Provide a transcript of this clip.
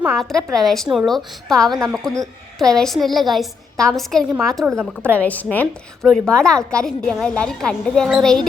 മാത്രമേ പ്രവേശനമുള്ളൂ. പാവം നമുക്കൊന്നും പ്രവേശനമില്ല ഗൈസ്. താമസിക്കാനെങ്കിൽ മാത്രമേ ഉള്ളൂ നമുക്ക് പ്രവേശനം. ഇവിടെ ഒരുപാട് ആൾക്കാരുണ്ട്. ഞങ്ങളെല്ലാവരും കണ്ടത് ഞങ്ങൾ റൈഡ്.